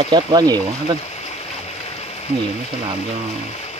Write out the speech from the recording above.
Chết quá nhiều hết, nhiều nó sẽ làm cho.